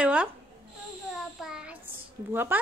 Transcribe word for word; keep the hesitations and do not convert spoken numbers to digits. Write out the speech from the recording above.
हो आप? बुआ पास।